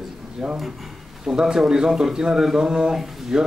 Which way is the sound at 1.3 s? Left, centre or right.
Centre.